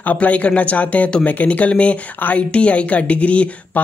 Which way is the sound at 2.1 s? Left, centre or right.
Left.